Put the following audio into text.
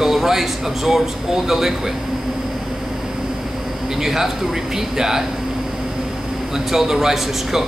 The rice absorbs all the liquid. And you have to repeat that until the rice is cooked.